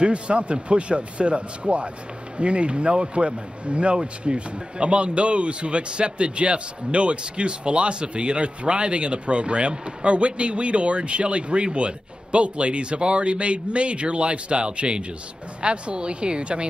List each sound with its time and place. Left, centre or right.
0.0 s speech: right